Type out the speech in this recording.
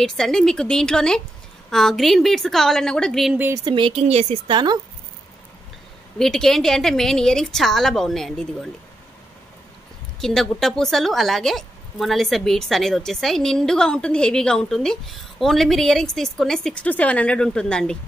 Beads అండి. మీకు దీంట్లోనే గ్రీన్ బీడ్స్ కావాలన్నా కూడా green beads making చేసి ఇస్తాను. వీటికి ఏంటి అంటే main ear rings చాలా బాగున్నాయండి. ఇదిగోండి కింద గుట్ట పూసలు, అలాగే Mona Lisa beads అనేది వచ్చేసాయి. నిండుగా ఉంటుంది, హెవీగా ఉంటుంది. ఓన్లీ మీరు ఇయర్ రింగ్స్ తీసుకునే 600 to 700 ఉంటుందండి.